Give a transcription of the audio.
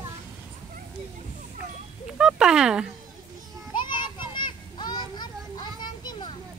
Hoppá!